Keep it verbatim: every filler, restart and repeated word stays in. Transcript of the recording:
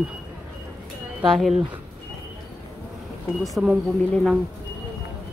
Dahil kung gusto mong bumili ng